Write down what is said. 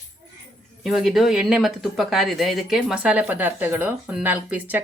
ಇವಾಗ ಇದು ಎಣ್ಣೆ ಮತ್ತು ತುಪ್ಪ ಕಾದಿದೆ. ಇದಕ್ಕೆ ಮಸಾಲೆ ಪದಾರ್ಥಗಳು ಒಂದು 4 ಪೀಸ್.